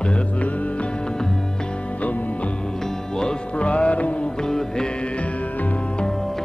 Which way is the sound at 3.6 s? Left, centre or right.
Left.